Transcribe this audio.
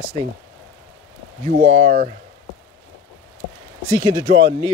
You are seeking to draw near.